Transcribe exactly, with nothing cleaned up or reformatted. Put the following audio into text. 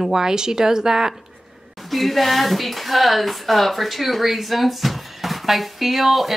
Why she does that? Do that because uh, for two reasons. I feel